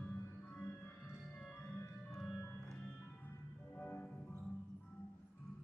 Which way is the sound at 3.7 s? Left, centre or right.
Left.